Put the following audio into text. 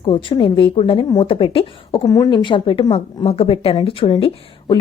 నేను వేయకుండానే మూత పెట్టి ఒక 3 నిమిషాలు పెట్టి మగ్గబెట్టానండి. చూడండి,